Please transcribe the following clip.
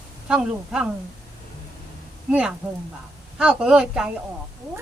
ทั้งลูกทั้งเมียเพิ่นบาดเฮาก็เลยใจออกโอ้